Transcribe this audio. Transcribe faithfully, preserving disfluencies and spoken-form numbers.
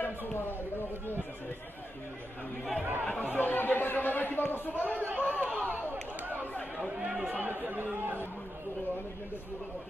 Attention, Demba Camara qui va avoir ce ballon, Demba. Ah, il me semblait qu'il y avait pour Ahmed Mendes.